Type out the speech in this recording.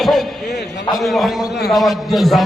হোক, আমি মোহাম্মদকে দাওয়াত দিয়ে।